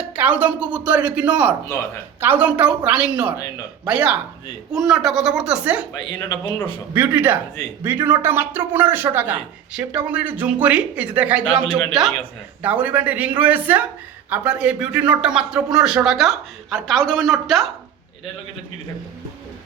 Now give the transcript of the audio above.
কালদম কবুতর, এটা কি নর? নর, হ্যাঁ। কালদমটাও রানিং নর। Running নর। ভাইয়া, জি। কোন নরটা কত পড়তেছে? ভাই, এই নটা 1500। বিউটিটা? জি। বিউটি নটটা মাত্র 1500 টাকা। জি। শেপটা বন্ধু একটু জুম করি, এই যে দেখাই দিলাম চোখটা। Double band ring আছে, হ্যাঁ। ডাবল ব্যান্ডের রিং রয়েছে। আপনার এই বিউটির নটটা মাত্র 1500 টাকা। আর কালদমের নটটা? এটা লোক, এটা ফ্রি থাকবে।